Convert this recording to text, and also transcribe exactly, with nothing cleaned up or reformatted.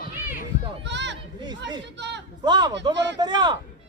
Лізь, лізь. Слава, до воротаря!